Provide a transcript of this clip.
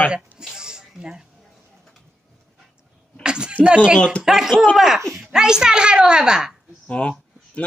ꯅꯠꯇꯦ, ꯉꯥꯏꯈꯣꯕ꯫ ꯅꯪ ꯁ꯭ꯇꯥꯏꯜ ꯍꯥꯏꯔꯛꯑꯣ ꯍꯥꯏꯕ꯫ ꯑꯣ꯫